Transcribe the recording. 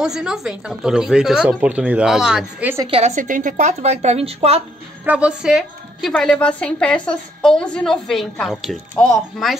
11,90. Aproveite essa oportunidade. Olha lá, esse aqui era 74, vai para 24. Para você que vai levar 100 peças, 11,90. Ok. Ó, mais